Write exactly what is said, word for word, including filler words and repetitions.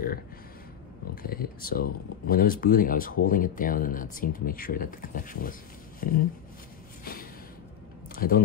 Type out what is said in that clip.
Okay, so when I was booting, I was holding it down, and that seemed to make sure that the connection was in. I don't